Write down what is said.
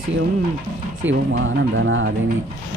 சிவம் சிவம் ஆனந்தநாதனே.